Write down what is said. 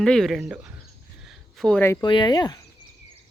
ఇవి రెండు, 4 అయిపోయాయా.